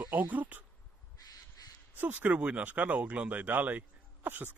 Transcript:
Ogród? Subskrybuj nasz kanał, oglądaj dalej, a wszystkiego.